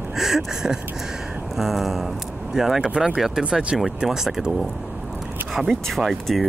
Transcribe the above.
いや、なんかプランクやってる最中も言ってましたけど、 Habitify ってい